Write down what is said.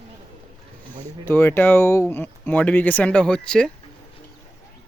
তো এটাও মডিফিকেশানটা হচ্ছে।